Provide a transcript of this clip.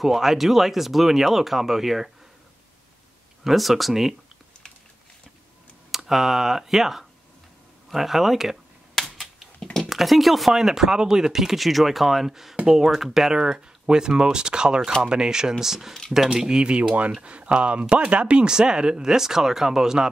Cool. I do like this blue and yellow combo here. This looks neat. Yeah, I like it. I think you'll find that probably the Pikachu Joy-Con will work better with most color combinations than the Eevee one. But that being said, this color combo is not